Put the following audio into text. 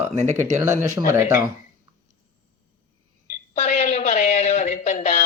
നിന്റെ കെട്ടിയവനോട് അന്വേഷണം പറയാട്ടോ. പറയാലോ പറയാലോ, അതിനിപ്പോ എന്താ.